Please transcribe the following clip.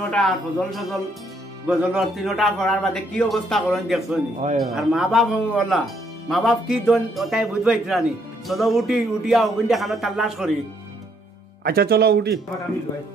তিনোটা ফজল সজল গজলর তিনোটা পড়ার বাদে কি অবস্থা করইন দেখছো নি? হয়, হয়। আর মা বাপ ওলা, মা বাপ কি দন ওটাই বুঝবাইতরা নি। চলো উঠি, উঠিয়া ওগুনটা খানো তাল্লাশ করি। আচ্ছা, চলো উঠি।